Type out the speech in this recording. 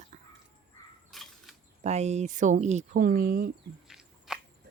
ไปส่งอีกพรุ่งนี้